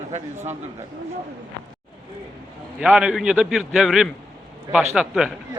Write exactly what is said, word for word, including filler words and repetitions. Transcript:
Üreten insandır derler. Yani Ünye'de bir devrim başlattı.